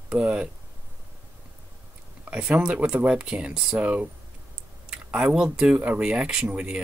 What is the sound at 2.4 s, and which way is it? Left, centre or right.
Speech, centre.